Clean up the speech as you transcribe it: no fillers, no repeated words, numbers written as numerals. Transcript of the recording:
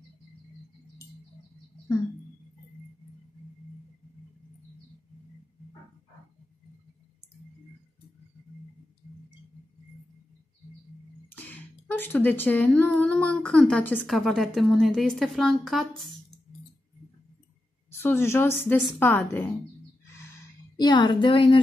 Nu știu de ce, nu mă încântă acest cavaler de monede. Este flancat sus-jos de spade. Iar de o energie.